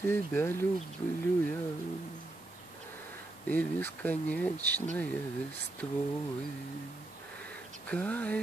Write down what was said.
Тебя люблю я, и бесконечно я весь твой.